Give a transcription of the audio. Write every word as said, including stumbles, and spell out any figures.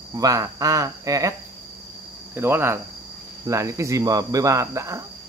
Và a e ét. Thế đó là là những cái gì mà bê ba đã.